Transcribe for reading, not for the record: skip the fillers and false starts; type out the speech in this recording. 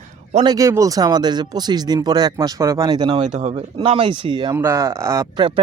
অনেকেই বলছে আমাদের যে 25 দিন পরে, এক মাস পরে পানিতে নামাইতে হবে। নামাইছি আমরা।